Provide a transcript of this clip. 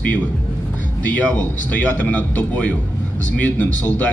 Співи. Диявол стоятиме над тобою з мідним солдатським.